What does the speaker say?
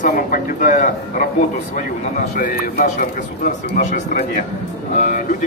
Самым покидая работу свою в нашем государстве, в нашей стране. Люди,